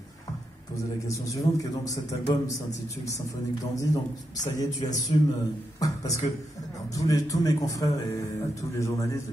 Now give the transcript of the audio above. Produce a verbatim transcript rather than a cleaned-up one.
Poser la question suivante, que donc cet album s'intitule Symphonic Dandy, donc ça y est, tu assumes, parce que tous, les, tous mes confrères et tous les journalistes.